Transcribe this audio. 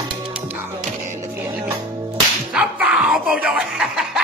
Oh, man, look here, let me jump off on your ass.